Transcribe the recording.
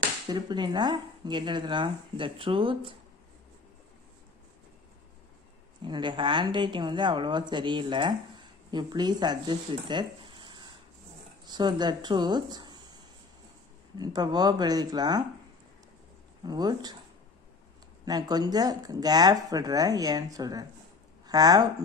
திருப்பலினா இங்கே என்ன எழுதலாம்? The truth. என்னுடைய ஹேண்ட் ரைட்டிங் வந்து அவ்வளோவா சரியில்லை, you please adjust with it. So the truth, இப்போ வேர்ப் எழுதிக்கலாம். வுட், நான் கொஞ்சம் கேப் விடுறேன், ஏன்னு சொல்கிறேன். ஹாவ்.